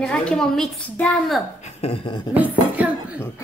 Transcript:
נראה כמו מיץ דם. מיץ דם.